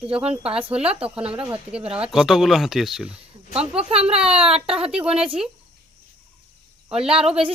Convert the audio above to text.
যখন পাস হলো তখন আমরা ঘর থেকে বেরোবার। কতগুলো হাতি এসেছিল? কমপক্ষে আমরা 8টা হাতি গুনেছি, অল্লা আরও বেশি।